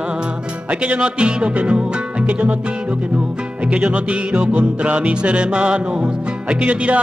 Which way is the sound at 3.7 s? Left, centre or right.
Right.